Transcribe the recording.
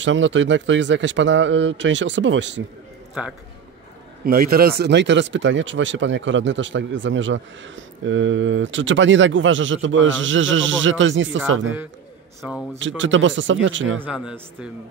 No to jednak to jest jakaś pana część osobowości. Tak. No i teraz pytanie, czy właśnie pan jako radny też tak zamierza, czy pan jednak uważa, że to jest niestosowne? Są Czy to było stosowne, czy nie? Związane z tym.